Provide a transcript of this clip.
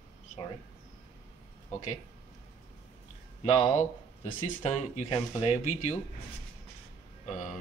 Sorry. Okay. Now the system, you can play video.